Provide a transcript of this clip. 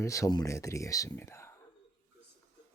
선물해 드리겠습니다.